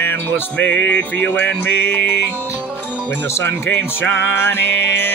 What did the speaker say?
Was made for you and me. When the sun came shining.